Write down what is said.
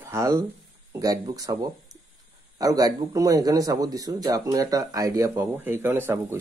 ভাল গাইডবুক চাব। আৰু গাইডবুকটো মই সেইকাৰণে চাব দিছোঁ যে আপুনি এটা আইডিয়া পাব, সেইকাৰণে চাব কৈছোঁ।